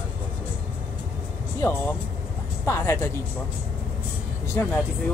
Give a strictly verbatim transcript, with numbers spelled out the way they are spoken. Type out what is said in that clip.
Ja, pár hete így van. És nem lehet itt.